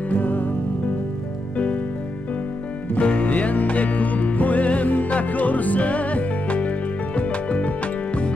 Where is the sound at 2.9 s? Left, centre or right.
Left.